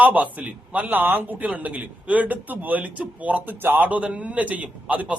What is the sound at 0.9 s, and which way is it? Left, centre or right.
Speech, right.